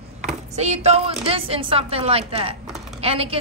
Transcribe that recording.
So you throw this in something like that, and it gets